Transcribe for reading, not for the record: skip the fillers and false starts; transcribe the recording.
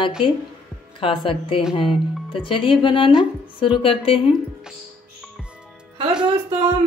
के खा सकते हैं। तो चलिए बनाना शुरू करते हैं। हेलो दोस्तों,